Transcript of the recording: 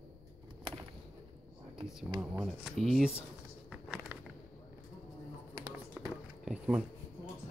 Do you want one of these? Okay, come on.